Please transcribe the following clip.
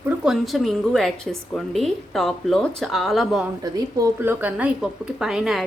ఇప్పుడు కొంచెం ఇంగువ యాడ్ చేసుకోండి టాప్లో, చాలా బాగుంటుంది. పోపులో కన్నా ఈ పప్పుకి పైన యాడ్.